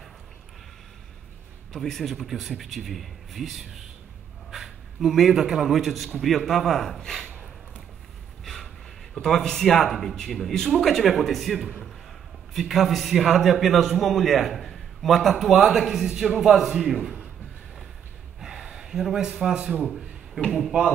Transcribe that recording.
Talvez seja porque eu sempre tive vícios. No meio daquela noite eu descobri, eu tava viciado em Betina. Isso nunca tinha me acontecido. Ficar viciado em apenas uma mulher. Uma tatuada que existia no vazio. E era mais fácil eu culpá-la.